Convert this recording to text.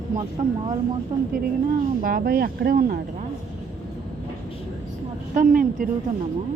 మొత్తం మాల్ మొత్తం తిరిగినా బాబాయ్ అక్కడే ఉన్నాడు రా. మొత్తం మేము తిరుగుతున్నాము.